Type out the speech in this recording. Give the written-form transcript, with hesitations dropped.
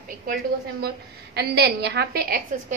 Equal to का symbol, and then यहाँ पे x square.